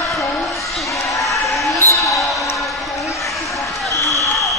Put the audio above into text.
Coach to mat 3, Colorado coach to mat 3.